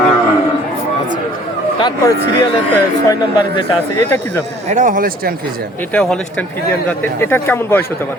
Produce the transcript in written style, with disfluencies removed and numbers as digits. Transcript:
আচ্ছা, তারপরে সিরিয়ালের 6 নম্বরে যেটা আছে, এটা কি জাতের? এটাও হলস্টেইন ফ্রিজিয়ান। এটা হলস্টাইন ফ্রিজিয়ান জাতের। এটা কেমন বয়স হতে পারে?